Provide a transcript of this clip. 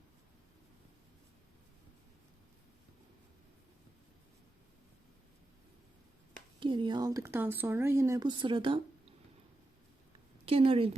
Geriye aldıktan sonra yine bu sırada kenar ilmeği.